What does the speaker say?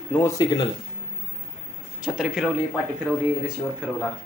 No signal. छत्री फिरवली, पाटी फिरवली, रिसिवर फिरवला.